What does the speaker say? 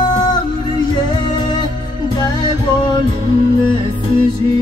的夜，带我领略四季。